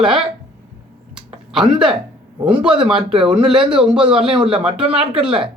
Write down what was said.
அந்த 9 மற்ற 1லேருந்து 9 வரலையும் உள்ள மற்ற நாட்களில்.